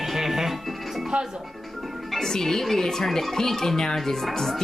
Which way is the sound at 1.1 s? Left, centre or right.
Right.